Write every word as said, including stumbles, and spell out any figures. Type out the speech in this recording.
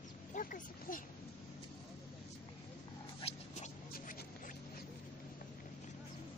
Yok.